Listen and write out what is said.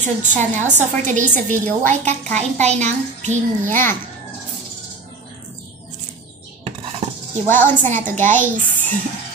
YouTube channel. So for today's video ay kakain tayo ng pinya. Iwaon sa nato, guys.